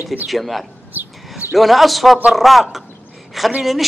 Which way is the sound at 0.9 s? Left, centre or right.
Right.